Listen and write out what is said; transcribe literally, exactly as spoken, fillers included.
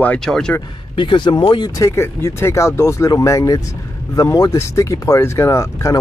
Charger, because the more you take it, you take out those little magnets, the more the sticky part is gonna kinda